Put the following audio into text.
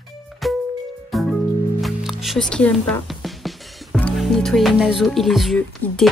Chose qu'il aime pas. Nettoyer les naseaux et les yeux. Il